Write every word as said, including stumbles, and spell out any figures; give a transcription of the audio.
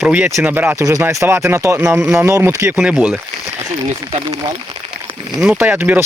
Пров'єці набирати, вже знає, ставати на, то, на, на норму такі, як вони були. А що, вони в тебе урвали? Ну, та я тобі.